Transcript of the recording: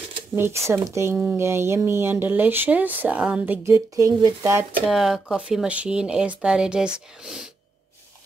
Make something yummy and delicious. The good thing with that coffee machine is that it is